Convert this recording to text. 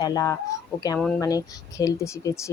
খেলা, ও কেমন মানে খেলতে শিখেছে।